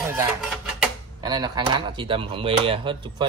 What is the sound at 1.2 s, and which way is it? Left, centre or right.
Speech, centre.